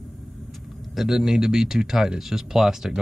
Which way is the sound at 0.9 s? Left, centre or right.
Centre.